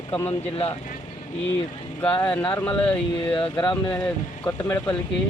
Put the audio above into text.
ఖమ్మం జిల్లా ఈ నార్మల్ ఈ గ్రామ కొత్తమేడపల్లికి.